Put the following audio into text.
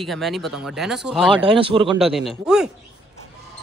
ठीक है, मैं नहीं बताऊंगा। डायनासोर? हाँ, डायनासोर का अंडा देना है। ओए।